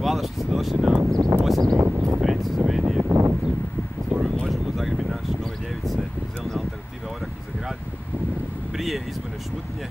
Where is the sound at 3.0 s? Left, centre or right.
Right.